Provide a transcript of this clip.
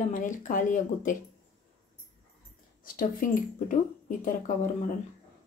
ಮನೇಲಿ ಖಾಲಿಯಾಗುತ್ತೆ. ಸ್ಟಫಿಂಗ್ ಇಟ್ಬಿಟ್ಟು ಈ ಥರ ಕವರ್ ಮಾಡೋಣ.